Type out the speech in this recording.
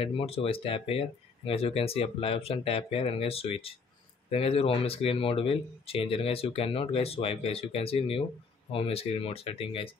Mode. So guys, tap here, and guys, you can see apply option, tap here and guys, switch. Then guys, your home screen mode will change, and guys, you cannot guys swipe guys. You can see new home screen mode setting guys.